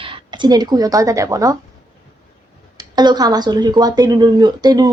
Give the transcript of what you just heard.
အခြေအနေတစ်ခုရောက်သွားတတ်တယ်ပေါ့နော်အဲ့လိုခါမှာဆိုလို့ရှိရင်ကိုကတေလူလူမျိုးတေလူ။